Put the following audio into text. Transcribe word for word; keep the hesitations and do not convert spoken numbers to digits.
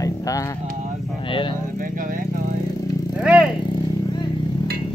Ahí está. Ahí. Venga, venga, ahí. ¡Se ve!